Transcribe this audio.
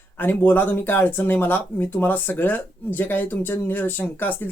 आणि बोला तुम्ही, काय अडचण नाही मला. मी तुम्हाला सगळं जे काही तुमच्या शंका असतील.